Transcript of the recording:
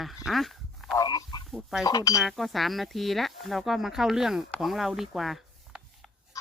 อ่ะ พูดไปพูดมาก็3 นาทีแล้ว เราก็มาเข้าเรื่องของเราดีกว่า